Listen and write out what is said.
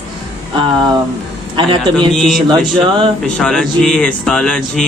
Anatomy and physiology. Physiology, histology.